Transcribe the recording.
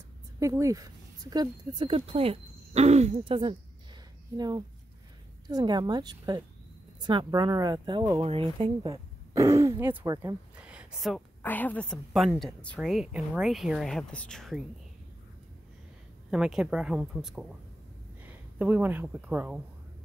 It's a big leaf. It's a good plant. It doesn't, you know, it doesn't got much, but it's not Brunnera Othello or anything, but it's working. So I have this abundance, right? And right here I have this tree that my kid brought home from school that we want to help it grow.